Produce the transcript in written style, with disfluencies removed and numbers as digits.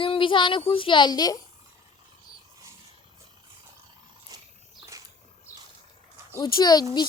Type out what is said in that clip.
Bugün bir tane kuş geldi. Uçuyor. Bir